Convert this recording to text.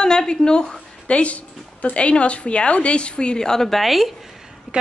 Dan heb ik nog deze, dat ene was voor jou, deze is voor jullie allebei. Ik